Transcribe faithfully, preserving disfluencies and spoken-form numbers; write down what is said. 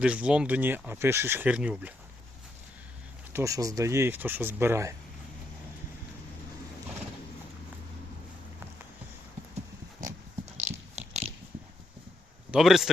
В Лондоні, а пишеш херню, бля. Хто що здає і хто що збирає. Добре.